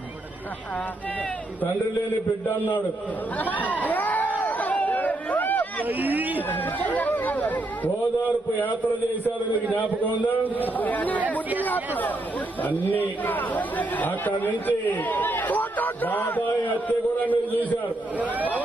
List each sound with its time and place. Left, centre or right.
3.4 s speech: left
4.5 s chatter: left
5.9 s speech: right
6.5 s speech: left
9.2 s speech: left
11.1 s speech: right
12.6 s speech: left
18.2 s speech: right